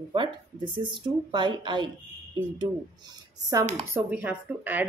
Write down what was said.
But this is 2 pi I into sum. So we have to add.